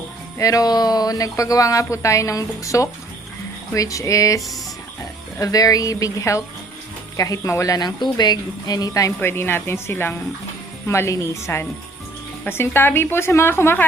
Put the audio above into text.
Pero nagpagawa nga po tayo ng bugsok, which is a very big help. Kahit mawala ng tubig, anytime pwede natin silang malinisan. Pasintabi po sa mga kumakain.